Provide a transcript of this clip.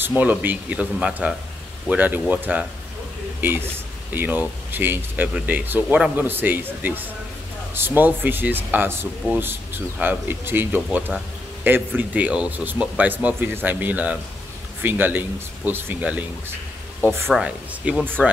Small or big, it doesn't matter whether the water is, you know, changed every day. So what I'm going to say is this: small fishes are supposed to have a change of water every day also. By small fishes, I mean fingerlings, post fingerlings, or fries. Even fries.